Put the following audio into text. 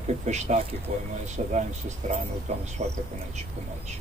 Nekakve štake koje mu ja sad dajem sa strane u tome svakako neće pomoći.